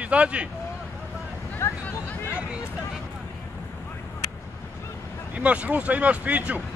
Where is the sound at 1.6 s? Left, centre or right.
Left.